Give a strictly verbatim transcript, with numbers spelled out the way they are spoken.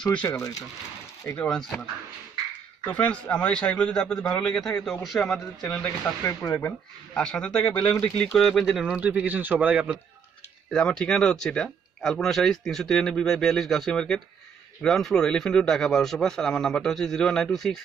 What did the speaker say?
সরিষা কালার, এটা একটা অরেঞ্জ কালার। তো ফ্রেন্ডস, আমার এই শাড়িগুলো যদি আপনাদের ভালো লেগে থাকে তো অবশ্যই আমাদের চ্যানেলটাকে সাবস্ক্রাইব করে রাখবেন, আর সাথে থাকা বেল আইকনটি ক্লিক করে রাখবেন যেন নোটিফিকেশন সবার আগে আপনার। আমার ঠিকানাটা হচ্ছে এটা আলপনা শাড়ি, তিনশো তিরানব্বই বাই বিয়াল্লিশ, Gausia market, ground floor, Elephant Road, Dhaka বারোশো পাঁচ। আর আমার নাম্বারটা হচ্ছে zero nine two six.